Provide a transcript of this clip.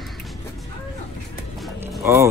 Oh.